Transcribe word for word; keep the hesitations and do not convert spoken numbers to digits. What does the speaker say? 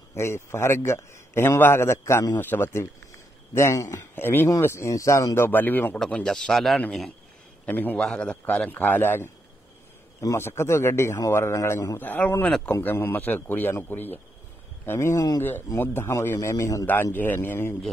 ඒ ෆහරග්ග එහෙම වාහක දක්කා මිහුන් සබති දැන් එමිහුන් වෙස් ඉන්සානුන් දෝ බලිවීම කුඩකොන් ජස්සාලාන මිහෙන් එමිහුන් වාහක දක්කාලන් කාලාගෙන එ මසක්කත ගඩ්ඩි හැම වර රංගලන් මෙහෙම අලුන් වෙන කොන්ක මෙහෙම මසක කුරිය අනු කුරිය එමිහුන්ගේ මුද්ද හැම වීම එමිහුන් දාන් ජෙහෙනි එමිහුන්.